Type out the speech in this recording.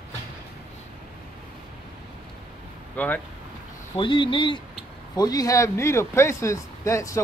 Go ahead. For ye have need of patience that